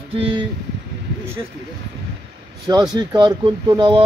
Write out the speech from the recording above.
ٹی سیاسی کارکن تون اوار۔